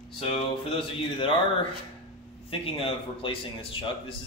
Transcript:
So for those of you that are thinking of replacing this chuck, this